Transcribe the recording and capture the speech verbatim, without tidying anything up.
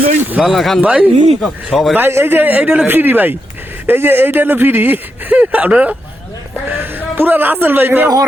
ভাই ভাই, এই যে এইটা হলো ফ্রি ভাই, এই যে এইটা হলো ফ্রি। আপনার পুরো রাসেল ভাই।